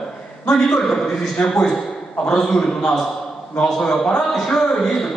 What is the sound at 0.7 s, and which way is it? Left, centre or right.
A man's voice, centre.